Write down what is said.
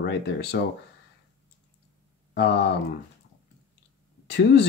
Right there. So 2